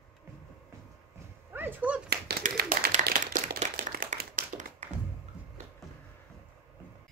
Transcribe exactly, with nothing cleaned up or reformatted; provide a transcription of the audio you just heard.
Давайте, хлопці.